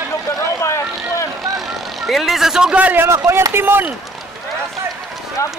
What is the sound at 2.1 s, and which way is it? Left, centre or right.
Speech, centre.